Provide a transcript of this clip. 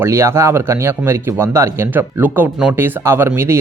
வழியாக அவர் கன்னியாகுமரிக்கு வந்தார் என்றும் look out notice அவர் மீது